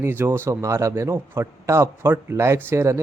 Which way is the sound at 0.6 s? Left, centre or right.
Right.